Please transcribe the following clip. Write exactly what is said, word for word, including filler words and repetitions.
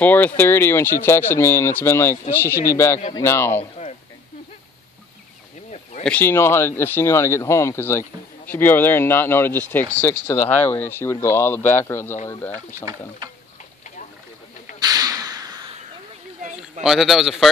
four thirty when she texted me, and it's been like, she should be back now. If she know how to, if she knew how to get home, because like she'd be over there and not know to just take six to the highway. She would go all the back roads all the way back or something. Oh, I thought that was a fire.